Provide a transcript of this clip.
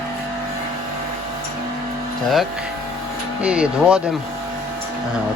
Так. І відводимо. Ага.